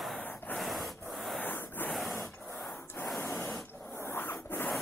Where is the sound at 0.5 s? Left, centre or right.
Centre.